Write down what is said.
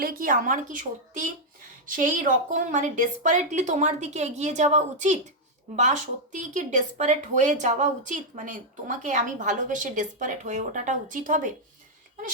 কি আমার কি সত্যি সেই রকম মানে ডেসপারেটলি তোমার দিকে এগিয়ে যাওয়া উচিত, বা সত্যিই কি ডেসপারেট হয়ে যাওয়া উচিত? মানে তোমাকে আমি ভালোবেসে ডেসপারেট হয়ে ওঠাটা উচিত হবে? মানে।